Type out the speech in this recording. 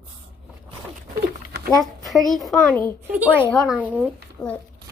That's pretty funny. Wait, hold on. Look.